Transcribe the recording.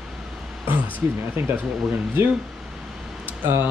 Excuse me, I think that's what we're gonna do.